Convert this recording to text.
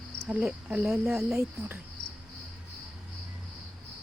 ಅಲ್ಲೇ ಅಲ್ಲೇ ಅಲ್ಲೇ ಅಲ್ಲೇ ಐತೆ ನೋಡ್ರಿ.